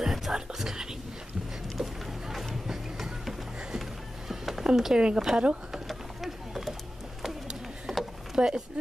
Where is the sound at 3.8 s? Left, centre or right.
Centre.